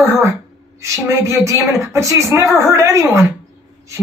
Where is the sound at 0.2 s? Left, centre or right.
Right.